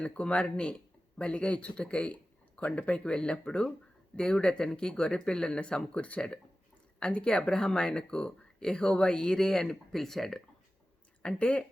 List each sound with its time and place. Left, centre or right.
0.0 s speech: left; by 10.4 s centre
11.2 s speech: left